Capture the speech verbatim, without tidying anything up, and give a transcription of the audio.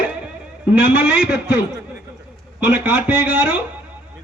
నెమలి బెత్తం మన కాటయ్య గారు.